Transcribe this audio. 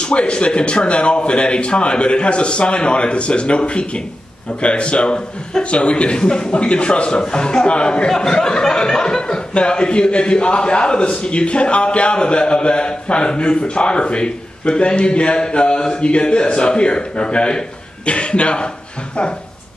Switch, they can turn that off at any time, but it has a sign on it that says no peeking. Okay, so we can trust them. Now, if you opt out of this, you can opt out of that kind of nude photography, but then you get this up here. Okay, now.